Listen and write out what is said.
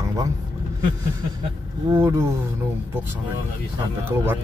Bang. Waduh, numpuk sampai keluar.